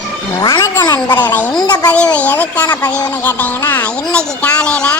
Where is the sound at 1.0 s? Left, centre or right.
Left.